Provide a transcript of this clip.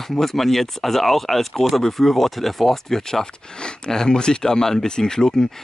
Muss man jetzt, also auch als großer Befürworter der Forstwirtschaft, muss ich da mal ein bisschen schlucken.